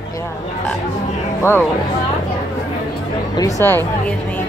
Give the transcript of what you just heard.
Yeah. Whoa. What do you say? Excuse me.